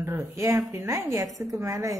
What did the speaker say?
ஏன் அப்படின்னா இங்கே எக்ஸுக்கு மேலே.